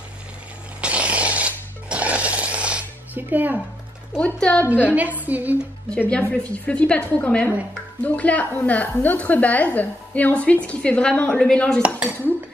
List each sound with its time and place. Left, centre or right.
0.7 s music: centre
4.2 s speech: centre
4.8 s a woman's voice: centre
5.9 s a woman's voice: centre